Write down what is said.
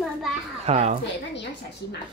好。对，那你要小心嘛。